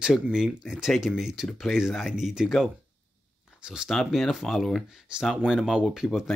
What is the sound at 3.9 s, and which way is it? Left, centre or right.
Speech, centre.